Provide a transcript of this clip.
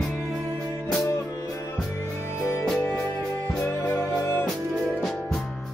Dans la vie.